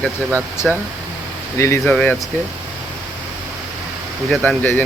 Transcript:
কাছে বাচ্চা রিলিজ হবে আজকে। পূজা তানজা।